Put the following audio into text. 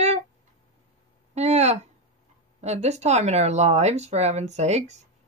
Yeah. At this time in our lives, for heaven's sakes.